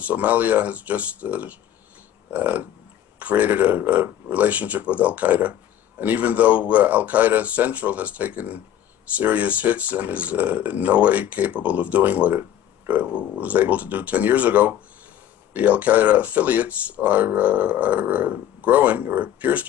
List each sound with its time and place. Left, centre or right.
0.0 s speech: centre